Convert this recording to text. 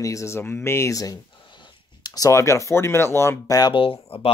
These is amazing. So I've got a 40-minute long babble about.